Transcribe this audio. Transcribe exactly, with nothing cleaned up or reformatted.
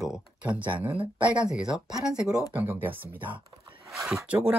견장은 빨간색에서 파란색으로 변경되었습니다. 뒤쪽으로.